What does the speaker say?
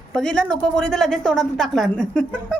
बघितलं, नको बोली तर लगेच तोंडात टाकला.